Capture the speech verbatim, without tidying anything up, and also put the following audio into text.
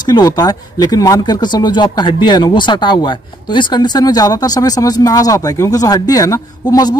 होता है, लेकिन मान करके चलो जो आपका हड्डी है ना वो सटा हुआ है, तो इस कंडीशन में ज्यादातर समय समझ में आ जाता है, क्योंकि जो हड्डी है ना वो मजबूत।